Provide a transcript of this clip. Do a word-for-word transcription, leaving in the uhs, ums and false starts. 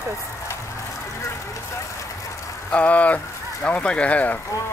Uh, I don't think I have.